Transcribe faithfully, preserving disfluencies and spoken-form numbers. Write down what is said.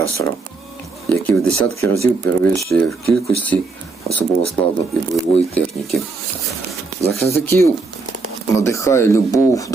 Агресора, який в десятки разів перевищує в кількості особового складу і бойової техніки. Захисників надихає любов.